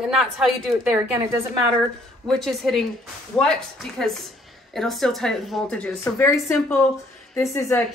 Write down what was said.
And that's how you do it there. Again, it doesn't matter which is hitting what because it'll still tell you the voltages. So very simple. This is a